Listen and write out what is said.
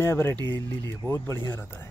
नया variety lily है, बहुत बढ़िया रहता है।